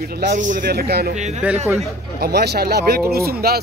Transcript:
لارو ولري هلکانو. بالکل. او ماشاءالله بالکل اوس هم دا.